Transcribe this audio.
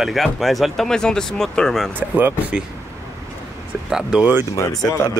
Tá ligado? Mas olha o tamanhozão desse motor, mano. Você é louco, fi. Você tá doido, mano. Você tá doido.